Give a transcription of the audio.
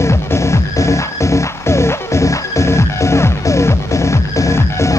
(no speech)